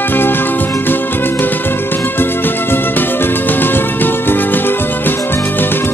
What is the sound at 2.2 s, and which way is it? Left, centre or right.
Music, left.